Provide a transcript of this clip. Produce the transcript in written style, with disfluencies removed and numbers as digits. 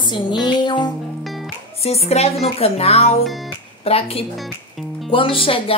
Sininho, se inscreve no canal para que quando chegar.